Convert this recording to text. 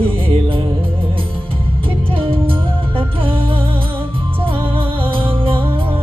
เลย คิดถึงแต่เธอ จ้าง